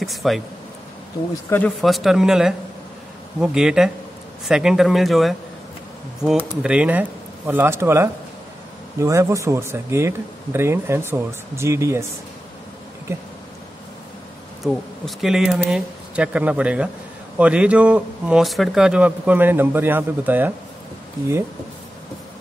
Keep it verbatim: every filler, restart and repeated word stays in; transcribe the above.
Six five. तो इसका जो फर्स्ट टर्मिनल है वो गेट है, सेकंड टर्मिनल जो है वो ड्रेन है और लास्ट वाला जो है वो सोर्स है। Gate, drain and source, G D S, ठीक है। तो उसके लिए हमें चेक करना पड़ेगा। और ये जो मॉसफेट का जो आपको मैंने नंबर यहाँ पे बताया, ये।